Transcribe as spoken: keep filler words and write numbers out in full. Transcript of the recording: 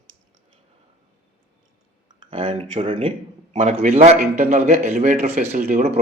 And చూడండి, మనకు villa ఇంటర్నల్గా ఎలివేటర్ ఫెసిలిటీ కూడా.